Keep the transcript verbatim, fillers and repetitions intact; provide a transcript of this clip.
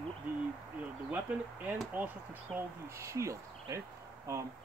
the, you know, the weapon and also control the shield. Okay. Um,